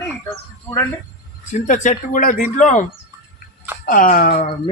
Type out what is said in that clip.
ఇటు వచ్చి చూడండి, చింత చెట్టు కూడా దీంట్లో.